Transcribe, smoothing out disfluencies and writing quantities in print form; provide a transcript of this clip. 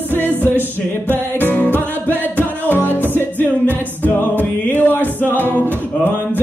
Scissors, she begs on a bed, don't know what to do next. Oh, you are so under.